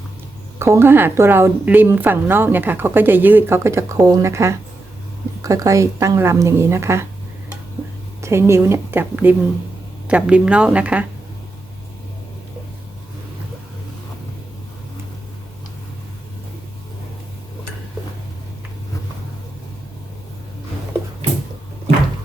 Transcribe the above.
โค้งเข้าหาตัวเราริมฝั่งนอกเนี่ยค่ะเขาก็จะยืดเขาก็จะโค้งนะคะ ค่อยๆตั้งลำอย่างนี้นะคะ ใช้นิ้วเนี่ยจับริมนอกนะคะ